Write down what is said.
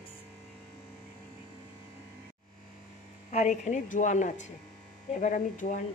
আর এখানে জোয়ান আছে। এবার আমি জোয়ান।